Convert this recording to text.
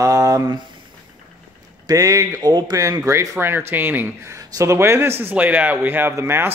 Big, open, great for entertaining. So the way this is laid out, we have the master.